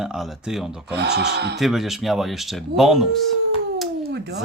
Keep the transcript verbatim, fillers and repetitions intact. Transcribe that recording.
Ale ty ją dokończysz i ty będziesz miała jeszcze bonus. Uuu,.